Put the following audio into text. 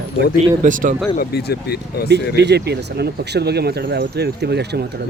ಮೋದಿನೇ best ಅಂತ ಇಲ್ಲ BJP? BJP ಇಲ್ಲ ಸರ್, ನಾನು ಪಕ್ಷದ ಬಗ್ಗೆ ಮಾತಾಡೋದು, ಯಾವತ್ತೂ ವ್ಯಕ್ತಿ ಬಗ್ಗೆ ಅಷ್ಟೇ ಮಾತಾಡೋದು.